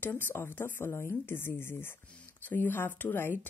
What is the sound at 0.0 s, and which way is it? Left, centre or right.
Speech, left.